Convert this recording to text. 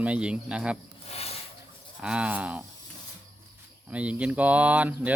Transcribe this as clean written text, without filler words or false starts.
แม่หญิงนะครับ อ้าว แม่หญิงกินก่อนเดี๋ยว